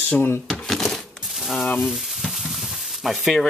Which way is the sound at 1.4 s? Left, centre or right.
Centre.